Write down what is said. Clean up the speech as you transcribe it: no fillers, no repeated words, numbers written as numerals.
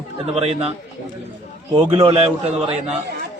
എന്ന് പറയുന്ന കോഗിലോ ലേഔട്ട് എന്ന് പറയുന്ന.